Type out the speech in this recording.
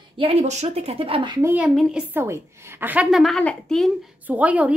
يعني بشرتك هتبقى محمية من السواد. اخدنا معلقتين صغيرين.